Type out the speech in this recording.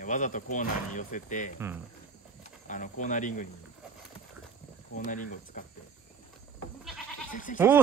わざとコーナーに寄せて、コーナーリングを使って。お。